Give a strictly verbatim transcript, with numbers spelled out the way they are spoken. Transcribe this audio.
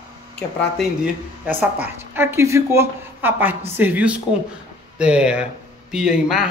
Que é para atender essa parte. Aqui ficou a parte de serviço com é, pia em mármore.